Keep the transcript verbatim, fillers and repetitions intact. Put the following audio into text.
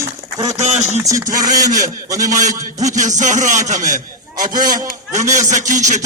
Продажні ці тварини, вони мають бути за ґратами, або вони закінчать.